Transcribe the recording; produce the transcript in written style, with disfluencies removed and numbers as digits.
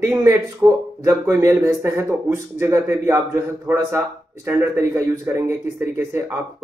Teammates को जब कोई मेल भेजते हैं तो उस जगह पे भी आप जो है थोड़ा सा स्टैंडर्ड तरीका यूज करेंगे, किस तरीके से आप।